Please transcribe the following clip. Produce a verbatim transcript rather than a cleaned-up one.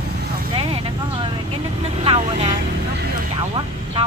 Còn đế này nó có hơi cái nứt nứt lâu rồi nè, nó vô chậu á, lâu.